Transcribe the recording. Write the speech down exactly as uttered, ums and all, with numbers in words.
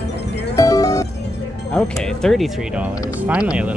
Okay, thirty-three dollars. Finally a little.